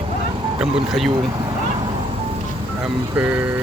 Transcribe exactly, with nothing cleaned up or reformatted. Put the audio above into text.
ตำบลขยูง อำเภอ